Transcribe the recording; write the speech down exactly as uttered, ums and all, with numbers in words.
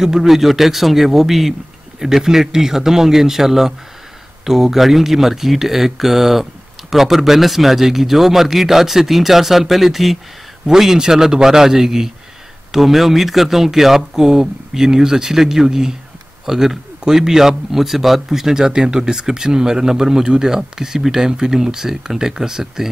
ऊपर भी जो टैक्स होंगे वो भी डेफिनेटली ख़त्म होंगे इंशाल्लाह। तो गाड़ियों की मार्केट एक प्रॉपर बैलेंस में आ जाएगी। जो मार्केट आज से तीन चार साल पहले थी वही इंशाल्लाह दोबारा आ जाएगी। तो मैं उम्मीद करता हूँ कि आपको ये न्यूज़ अच्छी लगी होगी। अगर कोई भी आप मुझसे बात पूछना चाहते हैं तो डिस्क्रिप्शन में मेरा नंबर मौजूद है, आप किसी भी टाइम फ्रीली मुझसे कांटेक्ट कर सकते हैं।